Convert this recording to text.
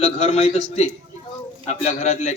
घर माहीत असते? आपल्या घरातल्या.